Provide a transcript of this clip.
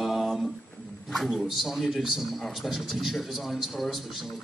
Sonia did some our special t-shirt designs for us, which some of